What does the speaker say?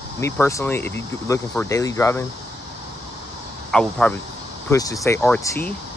Me personally, if you're looking for daily driving, I would probably push to say RT.